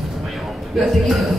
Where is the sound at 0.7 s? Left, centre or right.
Centre.